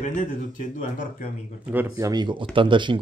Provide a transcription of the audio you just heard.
Prendete tutti e due, ancora più amico. Ancora più amico, 85.